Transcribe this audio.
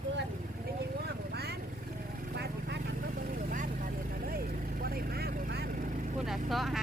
เพื่อนไม่ยิงว่าหมู่บ้าน บ้านสิพากันมาเบิ่งหมู่บ้านบ้านนี้ก็เลยบ่ได้มาหมู่บ้าน คุณอ่ะเซาะหา